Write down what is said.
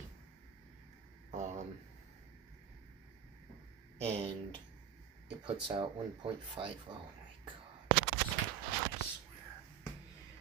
And it puts out 1.5, oh my god, I swear.